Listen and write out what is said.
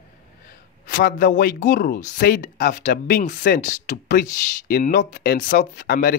Father Waiguru said after being sent to preach in North and South America.